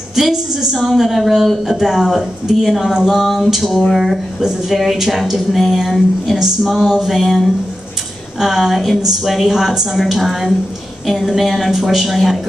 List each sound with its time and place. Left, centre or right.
0.1 s a woman's voice: centre